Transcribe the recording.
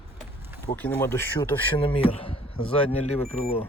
Поки нема дощу, товщиномір. Заднє ліве крило.